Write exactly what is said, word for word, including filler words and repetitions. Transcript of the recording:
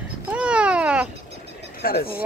Ah. That is.